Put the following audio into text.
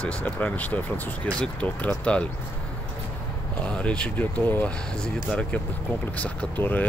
Если я правильно читаю французский язык, то Кроталь. Речь идет о зенитно-ракетных комплексах, которые